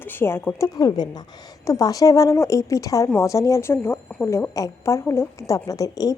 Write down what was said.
Share করতে ভুলবেন না। তো বাসায় বানানো এই পিঠার মজা নেওয়ার জন্য হলেও একবার হলেও কিন্তু আপনাদের এই